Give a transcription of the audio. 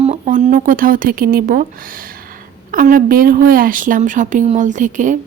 অন্য কোথাও থেকে নিব। আমরা বের হয়ে আসলাম শপিং মল থেকে।